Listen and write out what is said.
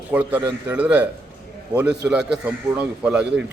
ಒಪ್ಕೊಳ್ತಾರೆ ಅಂತ ಹೇಳಿದ್ರೆ ಪೊಲೀಸ್ ಇಲಾಖೆ ಸಂಪೂರ್ಣ ವಿಫಲ ಆಗಿದೆ.